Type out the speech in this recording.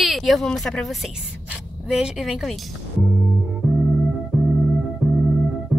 E eu vou mostrar pra vocês. Beijo e vem comigo.